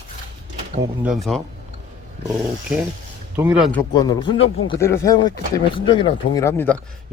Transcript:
운전석 이렇게 동일한 조건으로 순정품 그대로 사용했기 때문에 순정이랑 동일합니다.